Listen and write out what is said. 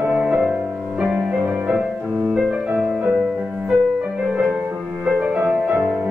(no speech)